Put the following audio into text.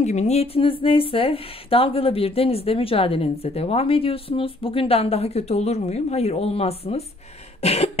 Gibi niyetiniz neyse dalgalı bir denizde mücadelenize devam ediyorsunuz. Bugünden daha kötü olur muyum? Hayır, olmazsınız.